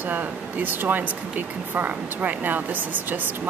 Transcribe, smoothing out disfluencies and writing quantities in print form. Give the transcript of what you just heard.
these joins can be confirmed. Right now, this is just